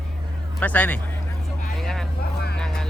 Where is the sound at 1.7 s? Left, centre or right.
Centre.